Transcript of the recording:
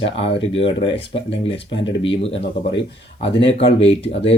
ആ ഒരു ഗേർഡർ അല്ലെങ്കിൽ എക്സ്പാൻഡഡ് ബീം എന്നൊക്കെ പറയും. അതിനേക്കാൾ വെയിറ്റ്, അതേ.